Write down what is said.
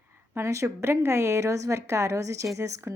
మనం శుభ్రంగా ఏ రోజు వరకు ఆ రోజు చేసేసుకున్న.